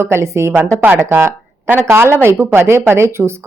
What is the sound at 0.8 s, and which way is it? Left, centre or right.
A woman's voice, right.